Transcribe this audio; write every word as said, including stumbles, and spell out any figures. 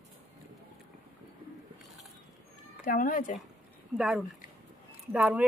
কেমন হয়েছে? দারুণ দারুণ।